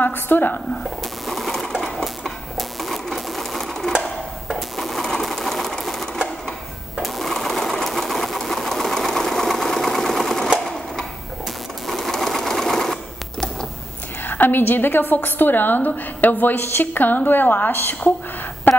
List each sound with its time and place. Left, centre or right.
0.0 s a woman's voice: left
1.2 s bird: centre
2.5 s typewriter: centre
4.6 s bird: centre
11.9 s sewing machine: centre
14.2 s a woman's voice: left
18.7 s a sound: left